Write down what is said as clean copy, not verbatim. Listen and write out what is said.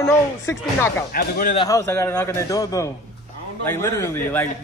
0, 16 knockouts. I have to go to the house. I got to knock on the doorbell. Like literally, like.